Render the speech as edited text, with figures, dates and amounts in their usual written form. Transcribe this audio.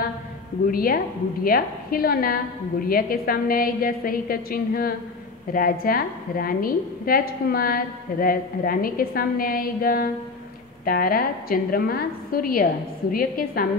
गुड़िया, गुड़िया, खिलौना, गुड़िया के सामने आएगा सही का चिन्ह। राजा, रानी, राजकुमार, रानी के सामने आएगा। तारा, चंद्रमा, सूर्य, सूर्य के सामने।